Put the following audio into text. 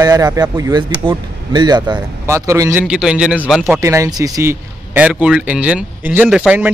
यार यहाँ पे आपको USB port मिल जाता है। बात करूँ इंजन की तो engine is 149 cc air cooled engine. Engine refinement.